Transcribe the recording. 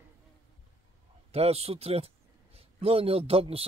Тая сутрин много неудобно.